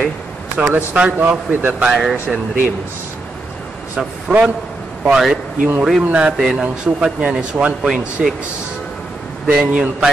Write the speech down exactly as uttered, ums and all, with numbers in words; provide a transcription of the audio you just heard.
So let's start off with the tires and rims. Sa front part, yung rim natin, ang sukat niyan is one point six. Then yung tire